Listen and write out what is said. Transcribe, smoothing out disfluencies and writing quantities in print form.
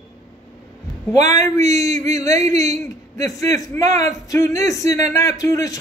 Why are we relating the fifth month to Nisan and not to Rosh